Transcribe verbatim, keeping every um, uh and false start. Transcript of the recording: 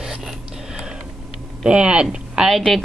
Man, I think.